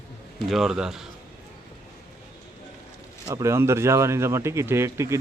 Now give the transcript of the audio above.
જોરદાર. આપણે અંદર જવાની તો ટિકિટ છે, એક ટિકિટ.